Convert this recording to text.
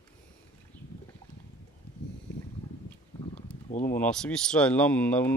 Oğlum bu nasıl bir İsrail lan bunlar?